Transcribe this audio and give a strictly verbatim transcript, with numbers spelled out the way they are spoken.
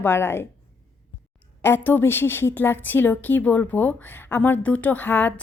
বাড়ায়। এত বেশি শীত লাগছিল কি বলবো, আমার দুটো হাত।